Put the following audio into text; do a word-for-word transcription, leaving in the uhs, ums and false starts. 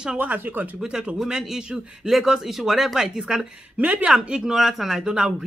What has she contributed to women issue, Lagos issue, whatever it is? Can maybe I'm ignorant and I don't know.